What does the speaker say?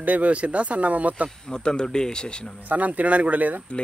దొడ్డే వేసిందా సన్నమా మొత్తం? మొత్తం దొడ్డి వేసేసినాం మేము. సన్నం తినడానికి కూడా లేదా?